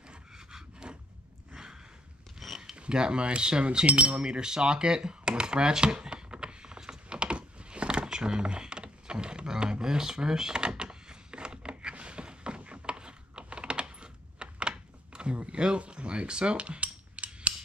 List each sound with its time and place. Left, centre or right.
0.5 s a sound: right
2.4 s mechanisms: centre
2.7 s speech: right
4.2 s a sound: right
9.5 s drawer open or close: right
15.8 s cutlery: right